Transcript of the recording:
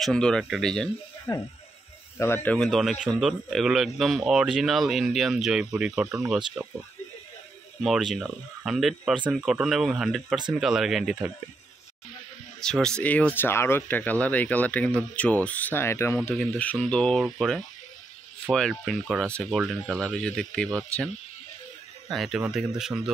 সুন্দর একটা ডিজাইন। হ্যাঁ, কালারটাও কিন্তু অনেক সুন্দর। এগুলো একদম original Indian Jaipuri cotton গজ কাপড়, অরিজিনাল 100% কটন এবং 100% কালার গ্যারান্টি থাকবে। এই হচ্ছে আরও একটা কালার, এই কালারটা কিন্তু জোস। হ্যাঁ, এটার মধ্যে কিন্তু সুন্দর করে ফয়েল প্রিন্ট করা আছে গোল্ডেন কালার, ওই যে দেখতেই পাচ্ছেন। হ্যাঁ, এটার মধ্যে কিন্তু সুন্দর।